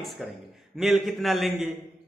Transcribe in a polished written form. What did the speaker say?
करेंगे, मेल कितना लेंगे।